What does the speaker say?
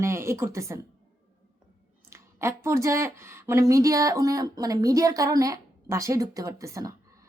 করতেছেন। এক পর্যায়ে মানে মিডিয়া, উনি মানে মিডিয়ার কারণে বাসায় ঢুকতে পারতেছে না।